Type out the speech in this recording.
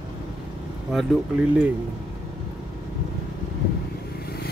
Waduk keliling.